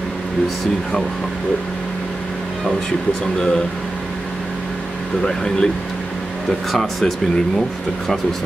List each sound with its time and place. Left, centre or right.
3.3 s speech: centre
5.2 s speech: centre
6.7 s speech: centre